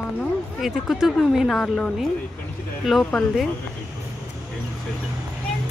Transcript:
ఇది కుతుబ్ మినార్లోని లోపలిది.